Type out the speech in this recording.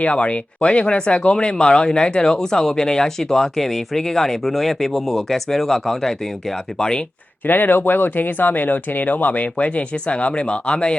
ရပါတယ်။ပွဲချိန်89မိနစ်မှာတော့ United တို့ဦးဆောင်ကိုပြန်လည်ရရှိသွားခဲ့ပြီး free kick ကနေ Bruno ရဲ့ပေးပို့မှုကို Casemiro ကခေါင်းတိုက်သွင်းယူခဲ့တာဖြစ်ပါတယ်။ United တို့ပွဲကိုထိန်းကစားမယ်လို့ထင်နေတော့မှပဲပွဲချိန်85မိနစ်မှာအာမတ်ရဲ့